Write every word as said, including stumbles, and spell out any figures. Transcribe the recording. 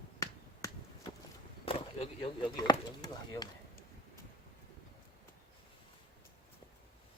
어, 여기 여기 여기 여기 여기가 위험해.